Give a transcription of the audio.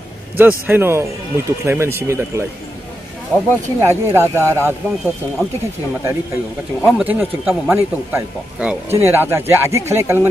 Just haino muitu khlaimani simi da klai? Obo chini agi raja rajbongso chwng omtwi khe chini mwtai ri phaio, hwnkhe chwng o mwtai no chwng tamo manwi tong tai ko. Chini raja je agi khlai kalangmani.